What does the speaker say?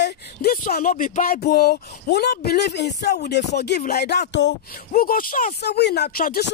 This one no be Bible o. We no believe in say we dey forgive like that o. We go show am say we na traditional.